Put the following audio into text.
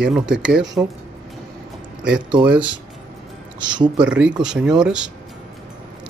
Llenos de queso. Esto es súper rico, señores.